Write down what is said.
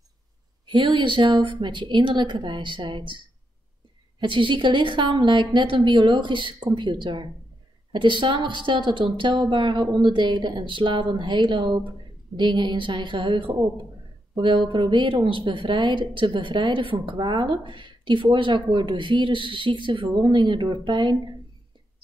Heel jezelf met je innerlijke wijsheid. Het fysieke lichaam lijkt net een biologische computer. Het is samengesteld uit ontelbare onderdelen en slaat een hele hoop dingen in zijn geheugen op. Hoewel we proberen ons te bevrijden van kwalen die veroorzaakt worden door virussen, ziekten, verwondingen door pijn.